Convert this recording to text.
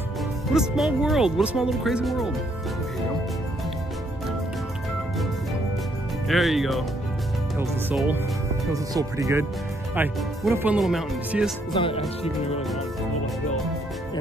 What a small world. What a small little crazy world. There you go. There you go. Heals the soul. Heals the soul pretty good. All right, what a fun little mountain. You see this? It's not actually even a really mountain. It's a little hill.